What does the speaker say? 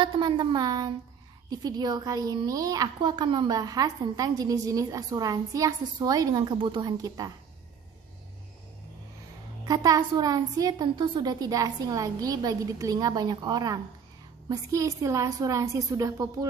Halo teman-teman, di video kali ini aku akan membahas tentang jenis-jenis asuransi yang sesuai dengan kebutuhan kita. Kata asuransi tentu sudah tidak asing lagi bagi di telinga banyak orang. Meski istilah asuransi sudah populer.